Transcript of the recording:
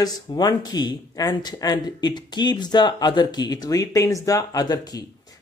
One key and it keeps the other key, it retains the other key.